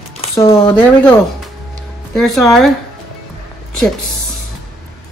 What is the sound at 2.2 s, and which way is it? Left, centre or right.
Speech, centre.